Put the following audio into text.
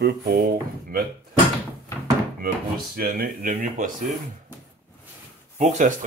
Peu pour me positionner le mieux possible pour que ça se